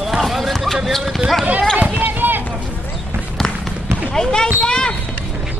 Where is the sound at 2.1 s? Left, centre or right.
Right.